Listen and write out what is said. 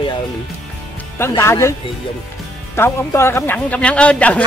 Bây giờ mình tên ta chứ. Thì dùng. Không, ông cho cảm nhận ơn trời.